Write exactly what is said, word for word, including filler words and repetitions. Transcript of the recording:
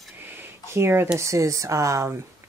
Here, this is um,